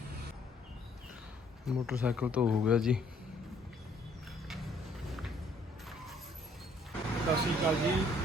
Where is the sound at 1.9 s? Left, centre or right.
Centre.